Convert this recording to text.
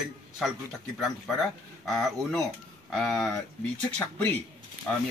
Salgro dake branggipara, uno me·chik sakbri.